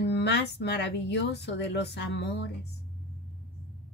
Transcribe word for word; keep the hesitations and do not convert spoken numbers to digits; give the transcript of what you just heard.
Más maravilloso de los amores.